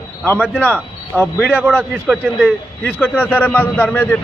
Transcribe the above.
ఆ మధ్యన మీడియా కూడా తీసుకొచ్చినా సరే మాత్రం దాని మీద.